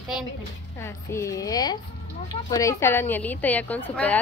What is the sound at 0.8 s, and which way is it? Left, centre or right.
A woman's voice, centre.